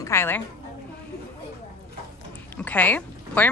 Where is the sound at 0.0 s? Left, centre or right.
Centre.